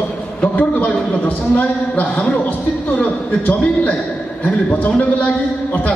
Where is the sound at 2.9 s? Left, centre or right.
Left.